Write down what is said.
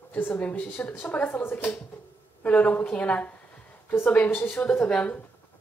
Porque eu sou bem bochechuda. Deixa eu apagar essa luz aqui. Melhorou um pouquinho, né? Porque eu sou bem bochechuda, tá vendo?